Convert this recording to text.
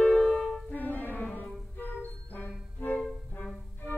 (no speech)